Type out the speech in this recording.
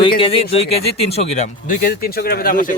2 KG 300 গ্রাম। 2 KG 300 গ্রামের দাম আছে।